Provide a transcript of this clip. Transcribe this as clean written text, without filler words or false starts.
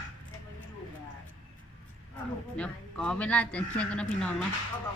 เดี๋ยวขอเวลาจันเคียงกันนะพี่น้องเนาะ